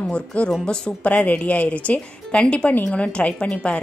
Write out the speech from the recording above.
முறுக்கு ரொம்ப சூப்பராக ரெடி ஆயிருச்சு. கண்டிப்பாக நீங்களும் ட்ரை பண்ணி பாருங்க.